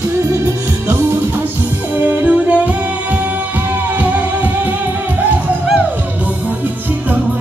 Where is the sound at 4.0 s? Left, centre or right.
Centre.